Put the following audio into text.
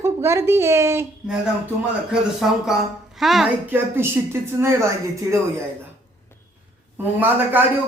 खूप गर्दी आहे. मॅडम, तुम्हाला खरं सांगू का? हा. माझी कॅपॅसिटीच नाही राहिली तिकडे यायला. मग मला गाडी.